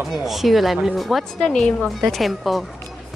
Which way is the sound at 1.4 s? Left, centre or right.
Centre.